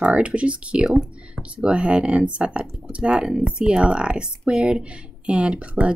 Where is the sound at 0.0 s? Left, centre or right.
Right.